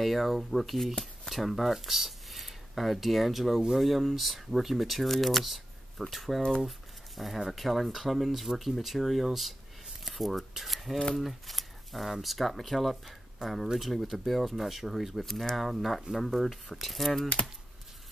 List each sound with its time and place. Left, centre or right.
0.0 s speech: centre
11.1 s a sound: centre
12.1 s speech: centre
13.4 s speech: right
13.7 s speech: centre
17.4 s speech: left